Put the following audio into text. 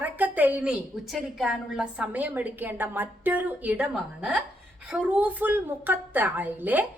ഹറക്കത്തൈനി ഉച്ചരിക്കാനുള്ള സമയമെടുക്കേണ്ട മറ്റൊരു ഇടമാണ് ഹുറൂഫുൽ മുഖത്തഅയിലെ